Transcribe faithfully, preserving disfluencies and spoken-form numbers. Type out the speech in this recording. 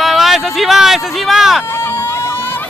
Va, va, ese sí va, ese sí va.